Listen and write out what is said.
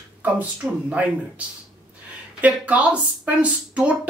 comes to 9 minutes. A car spends total